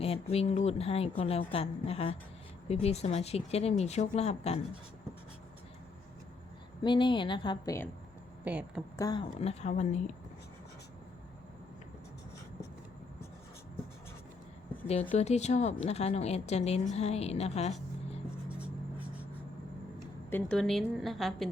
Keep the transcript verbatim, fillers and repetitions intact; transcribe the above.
แอดวิ่งรูดให้ก็แล้วกันนะคะ พี่ๆสมาชิกจะได้มีโชคลาภกัน ไม่แน่นะคะแปด แปดกับเก้านะคะวันนี้ เดี๋ยวตัวที่ชอบนะคะน้องแอดจะเน้นให้นะคะ เป็นตัวเน้นนะคะเป็น